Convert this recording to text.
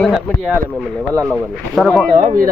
Submit చేయాలి మిమ్మల్ని ఎవరన్నా ఒకరిని. సరే. వీడు.